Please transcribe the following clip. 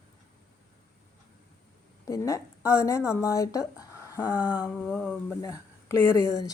പിന്നെ അതിനെ നന്നായിട്ട് പിന്നെ ക്ലിയർ ചെയ്തതിന്.